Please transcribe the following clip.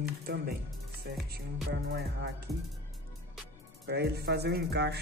Também, certinho, para não errar aqui, para ele fazer o encaixe.